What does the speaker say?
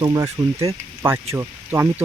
তোমরা শুনতে পাচ্ছ। তো আমি।